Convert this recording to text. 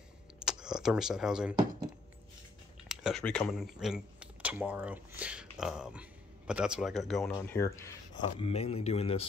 Thermostat housing. That should be coming in tomorrow. But that's what I got going on here. Mainly doing this.